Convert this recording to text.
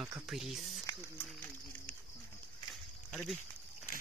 Kapiris. Ari bi.